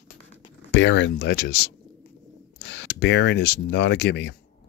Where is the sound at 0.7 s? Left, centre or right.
Left.